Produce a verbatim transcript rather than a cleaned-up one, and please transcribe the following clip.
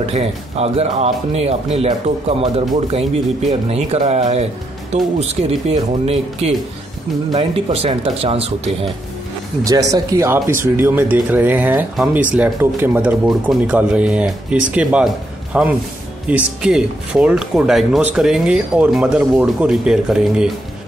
हैं। अगर आपने अपने लैपटॉप का मदरबोर्ड कहीं भी रिपेयर नहीं कराया है तो उसके रिपेयर होने के नब्बे परसेंट तक चांस होते हैं। जैसा कि आप इस वीडियो में देख रहे हैं, हम इस लैपटॉप के मदरबोर्ड को निकाल रहे हैं। इसके बाद हम इसके फॉल्ट को डायग्नोस करेंगे और मदरबोर्ड को रिपेयर करेंगे।